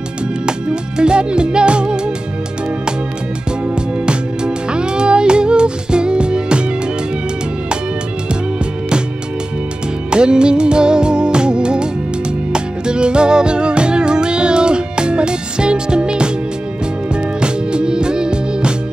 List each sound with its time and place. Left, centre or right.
0.5 s music: right
4.7 s music: right
10.1 s music: right